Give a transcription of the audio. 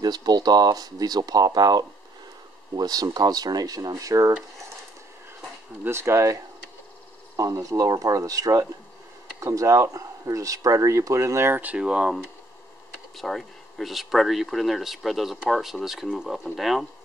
This bolt off. These will pop out with some consternation, I'm sure. This guy on the lower part of the strut comes out. There's a spreader you put in there to, there's a spreader you put in there to spread those apart so this can move up and down.